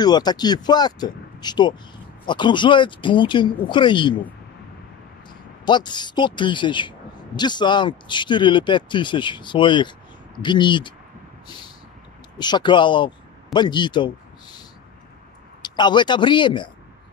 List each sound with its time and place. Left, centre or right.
0.0 s speech: centre
5.7 s speech: centre
12.4 s speech: centre
15.6 s speech: centre